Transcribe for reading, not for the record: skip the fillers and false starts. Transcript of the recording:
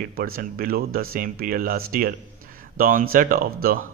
8% below the same period last year. The onset of the